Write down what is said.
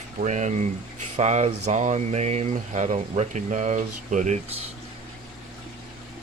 Brand Phison name I don't recognize, but it's